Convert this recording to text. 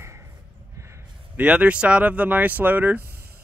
The other side of the NiceLoader.